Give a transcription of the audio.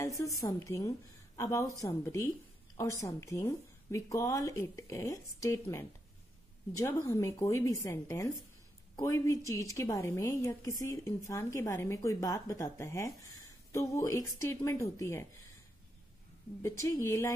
Tells us something about somebody or something, we call it a statement. जब हमें कोई भी सेंटेंस कोई भी चीज के बारे में या किसी इंसान के बारे में कोई बात बताता है तो वो एक स्टेटमेंट होती है। बच्चे, ये लाइन।